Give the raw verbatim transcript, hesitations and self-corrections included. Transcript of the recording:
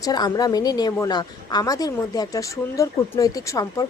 আমরা মেনে নেব না। আমাদের মধ্যে একটা সুন্দর কূটনৈতিক সম্পর্ক।